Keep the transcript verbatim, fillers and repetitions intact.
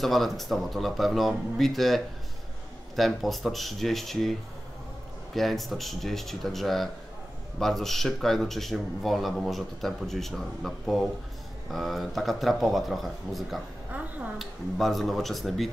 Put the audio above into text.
Tekstowo, to na pewno. Bity, tempo sto trzydzieści pięć, sto trzydzieści, także bardzo szybka, jednocześnie wolna, bo można to tempo dzielić na, na pół. E, taka trapowa trochę muzyka. Aha. Bardzo nowoczesne bity.